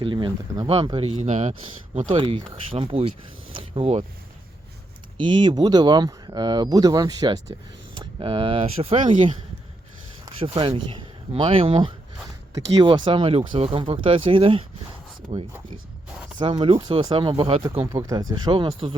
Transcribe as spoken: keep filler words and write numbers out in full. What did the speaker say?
Елементах, на бампері, і на моторі їх штампують. Вот. І буде вам, е, буде вам щастя. Е, Шифенги. Шифенги. Маємо такі о, саме люксова комплектація йде. Ой, саме люксова, саме багата комплектація. Що у нас тут?